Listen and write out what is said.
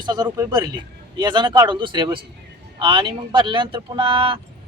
हजार रुपये भरले याजानं काढून दुसऱ्या बसले आणि मग भरल्यानंतर पुन्हा.